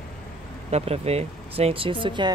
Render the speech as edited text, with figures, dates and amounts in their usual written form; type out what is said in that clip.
Dá pra ver? Gente, isso que é.